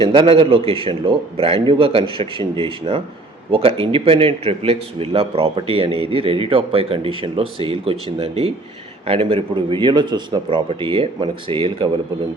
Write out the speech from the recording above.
చందానగర్ లొకేషన్లో బ్రాండ్ న్యూగా కన్స్ట్రక్షన్ చేసిన ఒక independent triplex villa property అనేది ready to occupy కండిషన్లో సేల్కి వచ్చిందండి. అండ్ మీరు ఇప్పుడు వీడియోలో చూస్తున్న ప్రాపర్టీయే మనకు సేల్కి అవైలబుల్ ఉంది.